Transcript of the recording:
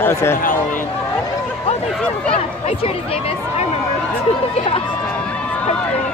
Okay. Halloween. Oh, they do. Yeah. I cheered at Davis. I remember. Yeah.